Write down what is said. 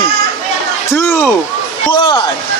2, 1.